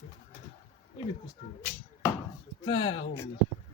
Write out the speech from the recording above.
І відпустили. Та, умничка.